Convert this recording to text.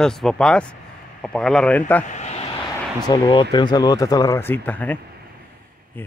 A sus papás a pagar la renta. Un saludote a toda la racita, ¿eh? Y